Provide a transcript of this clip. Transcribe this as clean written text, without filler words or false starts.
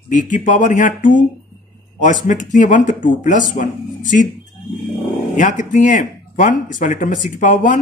B की power यहां 2 और इसमें कितनी है 1, तो 2 प्लस 1। सी यहां कितनी है 1, इस वाले टर्म में सी की पावर 1।